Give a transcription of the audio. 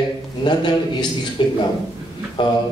Nadal jest ich zbyt mało.